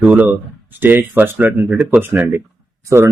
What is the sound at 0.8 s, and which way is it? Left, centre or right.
Speech, right.